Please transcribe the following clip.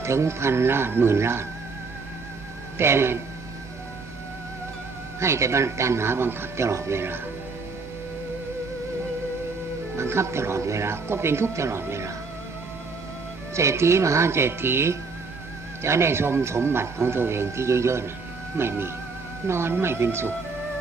ถึงพันล้านหมื่นล้าน แต่ ให้แต่ตัณหาบังคับตลอดเวลา บังคับตลอดเวลาก็เป็นทุกข์ตลอดเวลา เศรษฐีมหาเศรษฐี จะได้ชมสมบัติของตัวเองที่เยอะๆนะไม่มี นอนไม่เป็นสุข